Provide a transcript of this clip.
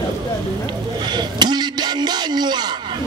Tulidanganywa.